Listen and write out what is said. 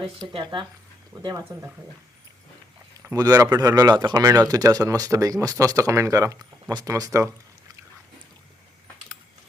बरेचसे ते आता उद्या वाचून दाखवूया. बुधवार आपलं ठरलेलं, आता कमेंट वाचूचे असत मस्तपैकी. मस्त मस्त कमेंट करा, मस्त मस्त.